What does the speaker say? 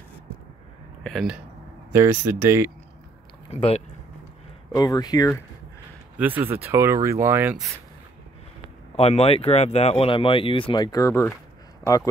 And there's the date. But over here, this is a Toto Reliance. I might grab that one. I might use my Gerber Aqua.